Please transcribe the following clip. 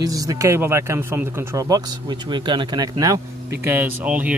This is the cable that comes from the control box, which we're gonna connect now, because all here